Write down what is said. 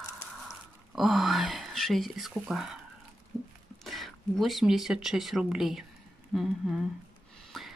Ой, 6, сколько? 86 рублей. Угу.